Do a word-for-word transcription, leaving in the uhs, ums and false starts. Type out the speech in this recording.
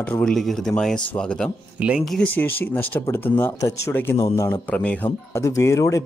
വാട്ടർവേൾഡിലേക്ക് ഹൃദ്യമായ സ്വാഗതം. ലൈംഗിക ശേഷി നഷ്ടപ്പെടുത്തുന്ന, തച്ചുടയ്ക്കുന്ന ഒന്നാണ് പ്രമേഹം. അത് വേരോടെ.